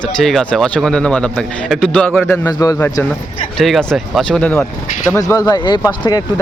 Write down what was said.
ঠিক আছে, অসংখ্য ধন্যবাদ আপনাকে। একটু দোয়া করে দেন মেজবাউল ভাইয়ের জন্য। ঠিক আছে, অসংখ্য ধন্যবাদ। তো মেজবাউল ভাই, এই পাশ থেকে একটু।